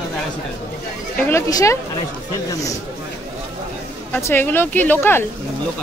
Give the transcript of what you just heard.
এগুলো কিসের? আচ্ছা, এগুলো কি লোকাল?